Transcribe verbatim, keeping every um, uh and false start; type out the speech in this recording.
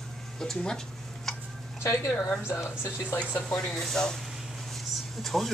Is that too much? Try to get her arms out so she's like supporting herself. I told you.